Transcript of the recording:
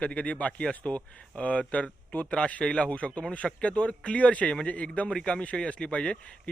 कधी कधी बाकी असतो, तर तो त्रास शेळीला होऊ शकतो. म्हणून शक्यतोवर क्लिअर शेळी म्हणजे एकदम रिकामी शेळी असली पाहिजे की.